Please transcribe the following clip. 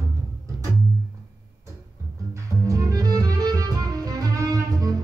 (no speech)